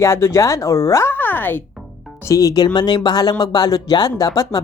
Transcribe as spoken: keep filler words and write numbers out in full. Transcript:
Dyan, alright! Si Eagleman na yung bahalang magbalot dyan. Dapat.